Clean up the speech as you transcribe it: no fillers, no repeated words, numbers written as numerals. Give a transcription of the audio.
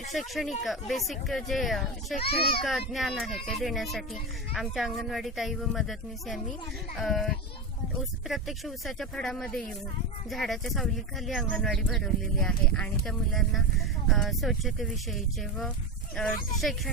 शैक्षणिक बेसिक जे शैक्षणिक ज्ञान आहे ते देण्यासाठी आमच्या अंगणवाडी ताई व मदतनीस यांनी प्रत्यक्ष ऊसाच्या फडामध्ये येऊन झाडाच्या सावलीखाली अंगणवाडी भरवलेली आहे आणि त्या मुलांना स्वच्छतेविषयीचे व शैक्षणिक.